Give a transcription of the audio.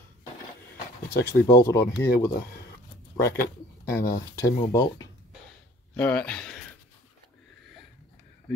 It's actually bolted on here with a bracket and a 10mm bolt. Alright.